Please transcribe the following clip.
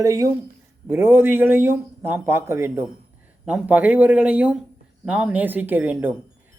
விரோதிகளையும் நாம் பார்க்க வேண்டும். நம் பகைவர்களையும் நாம் நேசிக்க வேண்டும்.